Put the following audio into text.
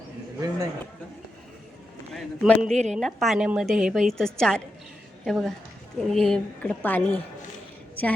मंदिर आहे ना पाण्यामध्ये. हे बघ, इथं चार, हे बघा, हे इकडं पाणी आहे. चार.